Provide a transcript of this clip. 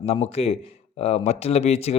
നമുക്ക് മറ്റുള്ള ബീച്ചുകൾ.